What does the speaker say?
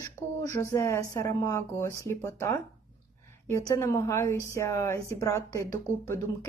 Жозе Сарамаго "Сліпота". І оце намагаюся зібрати докупи думки.